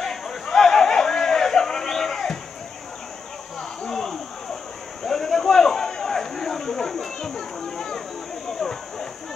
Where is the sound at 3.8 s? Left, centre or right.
Centre.